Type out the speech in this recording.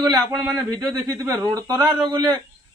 ଗଲେ ଆପଣମାନେ ଭିଡିଓ ଦେଖିଥିବେ, ରୋଡ ତରାର ଗଲେ।